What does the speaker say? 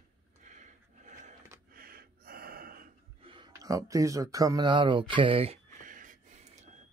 Hope these are coming out okay.